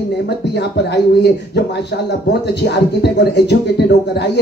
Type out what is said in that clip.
नेमत भी यहाँ पर आई हुई है, जो माशाअल्लाह बहुत अच्छी आर्किटेक्ट और एजुकेटेड होकर आई है।